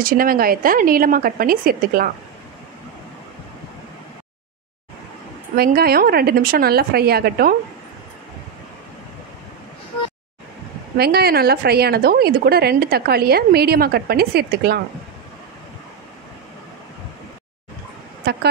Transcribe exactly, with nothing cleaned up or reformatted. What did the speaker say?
சின்ன வெங்காயத்தை நீளமாக கட் பண்ணி சேர்த்துக்கலாம். வெங்காயம் ரெண்டு நிமிஷம் நல்லா ஃப்ரை ஆகட்டும். வெங்காயம் நல்லா ஃப்ரை ஆனதும் இது கூட ரெண்டு தக்காளியை மீடியமாக கட் பண்ணி சேர்த்துக்கலாம். தக்காளி.